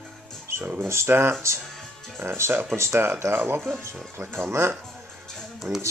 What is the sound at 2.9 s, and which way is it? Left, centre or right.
Speech, right.